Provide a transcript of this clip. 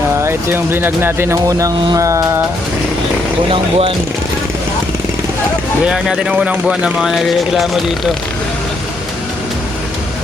Ito yung blinag natin ng unang buwan. Blinag natin ng unang buwan ng mga nagreklamo dito.